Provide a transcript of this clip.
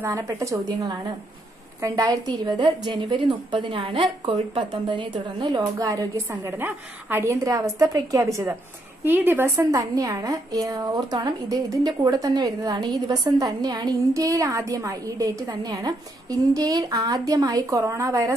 പ്രധാനപ്പെട്ട ചോദ്യങ്ങളാണ്. 2020 ജനുവരി 30-നാണ് കോവിഡ്-19 തുടർന്ന് ലോകാരോഗ്യ സംഘടന അടിയന്തരാവസ്ഥ പ്രഖ്യാപിച്ചത്. ഈ ദിവസം തന്നെയാണ്, ഓർത്തോണം, ഇതിന്റെ കൂടെ തന്നെ വരുന്നതാണ്. ഈ ദിവസം തന്നെയാണ് ഇന്ത്യയിൽ ആദ്യമായി, ഈ ഡേറ്റ് തന്നെയാണ് ഇന്ത്യയിൽ ആദ്യമായി കൊറോണ വൈറസ്